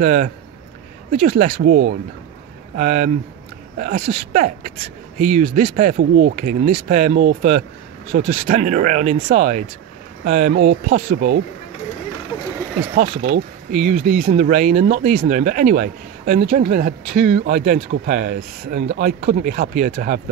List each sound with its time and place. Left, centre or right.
0.0 s speech: right
12.9 s speech: right
17.1 s a man's voice: right
17.4 s speech: right